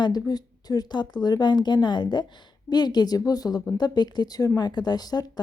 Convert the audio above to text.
Bu tür tatlıları ben genelde bir gece buzdolabında bekletiyorum arkadaşlar.